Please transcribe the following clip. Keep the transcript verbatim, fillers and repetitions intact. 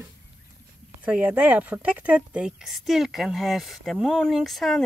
So yeah, they are protected. They still can have the morning sun.